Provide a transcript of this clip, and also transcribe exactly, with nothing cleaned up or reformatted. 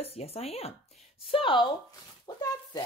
Yes, I am. So with that said,